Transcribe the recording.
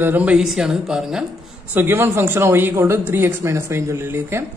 ரொம்ப ஈஸியானது பாருங்க. So given function y equal to 3x minus 5 சொல்லி எழுதியிருக்கேன்.